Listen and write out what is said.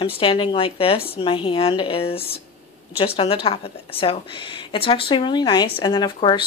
I'm standing like this and my hand is just on the top of it. So it's actually really nice. And then of course